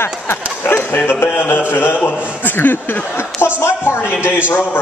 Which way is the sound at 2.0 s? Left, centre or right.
Left.